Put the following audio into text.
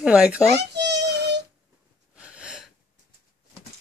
Michael.